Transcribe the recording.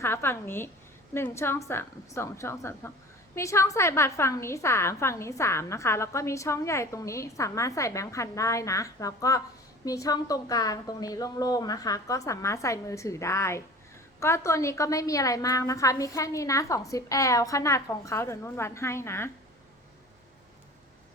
คะฝั่งนี้ 1 ช่อง3 2ช่อง3ช่อง มีช่องใส่บัตรฝั่งนี้ 3 ฝั่งนี้ 3 นะคะ แล้วก็มีช่องใหญ่ตรงนี้สามารถใส่แบงค์พันได้นะ แล้วก็มีช่องตรงกลางตรงนี้โล่งๆนะคะ ก็สามารถใส่มือถือได้ ก็ตัวนี้ก็ไม่มีอะไรมากนะคะ มีแค่นี้นะ2 ซิป L ขนาดของเขาเดี๋ยวนุ่นวัดให้นะ